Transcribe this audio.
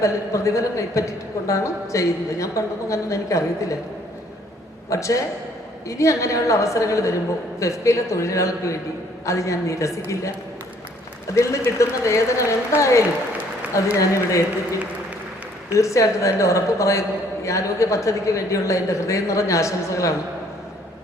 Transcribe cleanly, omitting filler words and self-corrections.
പ്രതിഫലം കൈപ്പറ്റിക്കൊണ്ടാണ് ചെയ്യുന്നത്. ഞാൻ പണ്ടൊന്നും അങ്ങനെയൊന്നും എനിക്കറിയത്തില്ല. പക്ഷേ ഇനി അങ്ങനെയുള്ള അവസരങ്ങൾ വരുമ്പോൾ ഫെഫ്കയിലെ തൊഴിലാളികൾക്ക് വേണ്ടി അത് ഞാൻ നിരസിക്കില്ല. അതിൽ നിന്ന് കിട്ടുന്ന വേതനം എന്തായാലും അത് ഞാനിവിടെ എത്തിക്കും. തീർച്ചയായിട്ടും എന്റെ ഉറപ്പ് പറയുന്നു. ഈ ആരോഗ്യ പദ്ധതിക്ക് വേണ്ടിയുള്ള എന്റെ ഹൃദയം നിറഞ്ഞ ആശംസകളാണ്.